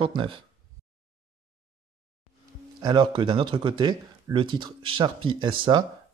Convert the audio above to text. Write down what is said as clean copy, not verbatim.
Alors que d'un autre côté, le titre Sharpie SA